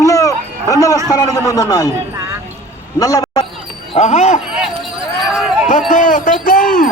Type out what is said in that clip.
రెండవ స్థానానికి ముందున్నాయి. నల్ల ఆహా, తగ్గు తగ్గు.